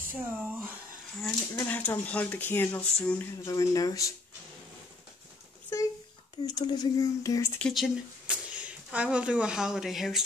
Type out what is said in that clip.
So, we're gonna have to unplug the candles soon out of the windows. See, there's the living room, there's the kitchen. I will do a holiday house.